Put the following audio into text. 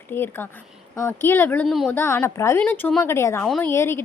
இருக்கான். கீழே விழுந்தும் போது தான். ஆனால் பிரவீனும் சும்மா கிடையாது, அவனும் ஏறிக்கிட்டு.